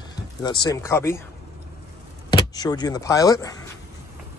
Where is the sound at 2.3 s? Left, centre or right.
Centre.